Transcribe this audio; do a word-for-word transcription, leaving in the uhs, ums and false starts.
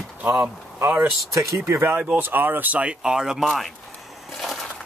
Um, out of, to keep your valuables out of sight, out of mind.